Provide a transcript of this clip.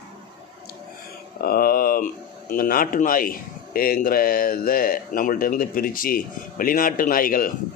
இந்த நாட்டு நாய்ங்கிறத நம்மள்ட்டேருந்து பிரித்து வெளிநாட்டு நாய்கள்.